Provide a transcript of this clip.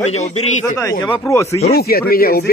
Меня уберите. Задайте вопросы. Руки от меня уберите.